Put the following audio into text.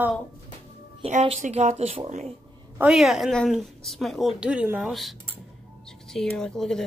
He actually got this for me. Oh yeah, and then this is my old Doodoo mouse. As you can see here, like, look at this.